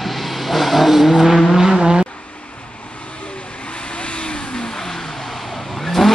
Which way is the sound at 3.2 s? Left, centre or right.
Left.